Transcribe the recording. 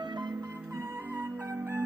(no speech)